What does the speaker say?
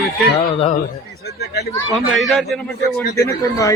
ಹೌದೌದು. ಒಂದು ಐದಾರು ಜನ ಮಟ್ಟಿಗೆ ಒಂದು ದಿನಕ್ಕೆ ಒಂದು.